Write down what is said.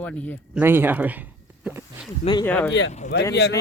નહીં આવે, નહીં આવે.